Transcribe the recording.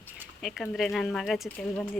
ಯಾಕಂದರೆ ನನ್ನ ಮಗ ಜೊತೇಲಿ ಬಂದಿದ್ದೆ.